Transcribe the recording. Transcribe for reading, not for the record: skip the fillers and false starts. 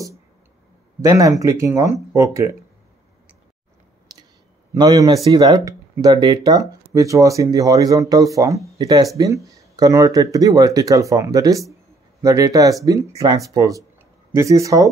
Then I am clicking on OK. Now you may see that the data which was in the horizontal form, it has been converted to the vertical form. That is, the data has been transposed. This is how